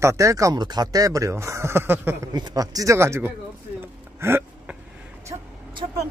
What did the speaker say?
다 뗄감으로 다 떼버려. 다 찢어가지고. 첫 번째.